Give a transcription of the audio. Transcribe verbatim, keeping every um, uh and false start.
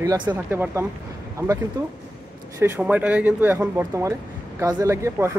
রিল্যাক্সে থাকতে পারতাম। আমরা কিন্তু সেই সময়টাকে কিন্তু এখন বর্তমানে কাজে লাগিয়ে পড়াশোনা।